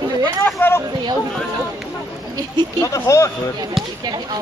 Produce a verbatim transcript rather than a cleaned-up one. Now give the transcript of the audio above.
Wat ervoor?